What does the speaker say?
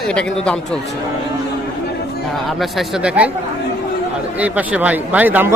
এটা কিন্তু দাম চলছে। আপনার সাইজটা দেখাই। আর এই পাশে ভাই, ভাই দাম।